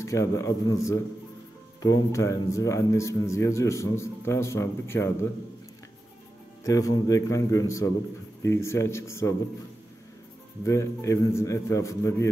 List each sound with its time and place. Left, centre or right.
0.0 s speech: centre
6.6 s speech: centre
10.6 s speech: centre